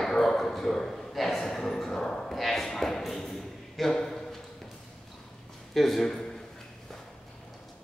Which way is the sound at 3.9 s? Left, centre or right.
Centre.